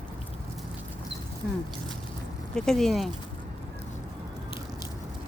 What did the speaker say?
Halika din eh.